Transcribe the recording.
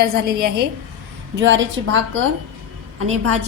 झालेली आहे ज्वारीची भाकर आणि भाजी.